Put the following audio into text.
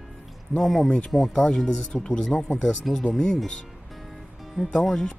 Normalmente, montagem das estruturas não acontece nos domingos, então a gente